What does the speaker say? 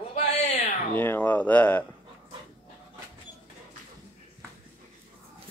You ain't allow that.